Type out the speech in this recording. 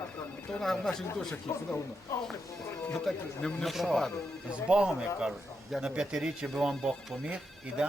То вона в наших душах є, куди воно? Ну так не пропаде. З Богом, як кажуть. Дякую. На п'ятиріччя би вам Бог поміг. І